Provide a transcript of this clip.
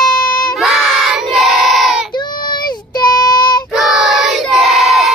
Monday, Tuesday, Tuesday.